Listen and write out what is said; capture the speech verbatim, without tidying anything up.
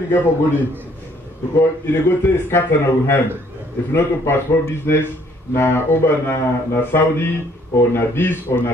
Get for good because it go take scatter na we hand. If not to passport business, na over na na Saudi or na this or na.